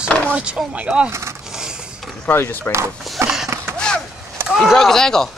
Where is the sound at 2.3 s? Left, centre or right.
Left.